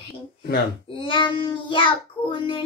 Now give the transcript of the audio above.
Naam. لم يكن.